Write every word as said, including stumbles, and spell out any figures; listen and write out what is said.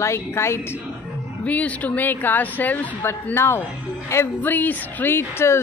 Fly kite. We used to make ourselves, but now every street is.